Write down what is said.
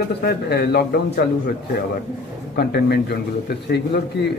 তো sir lockdown চালু হচ্ছে আবার কন্টেনমেন্ট জোনগুলোতে, সেইগুলোর কি?